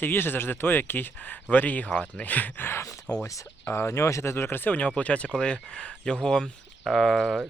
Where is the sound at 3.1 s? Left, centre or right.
Left.